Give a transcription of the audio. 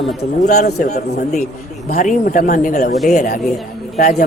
ಮತ್ತು ನೂರಾರು ಸೇವಕರನ್ನು ಹೊಂದಿ ಭಾರೀ ಮಠಮಾನ್ಯಗಳ ಒಡೆಯರಾಗಿ ರಾಜ.